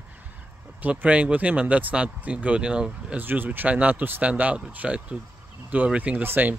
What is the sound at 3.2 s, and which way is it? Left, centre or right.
Speech, right.